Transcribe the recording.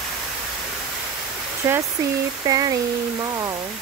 JC Penney Mall.